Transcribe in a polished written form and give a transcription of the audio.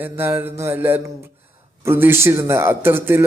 എന്നായിരുന്നു എല്ലാവരും പ്രതീക്ഷിച്ചിരുന്നത്. അത്തരത്തിൽ.